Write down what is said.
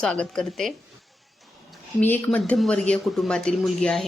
स्वागत करते. मी एक मध्यमवर्गीय कुटुंबातील मुलगी आहे.